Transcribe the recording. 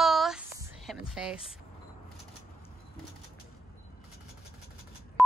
Him in the face.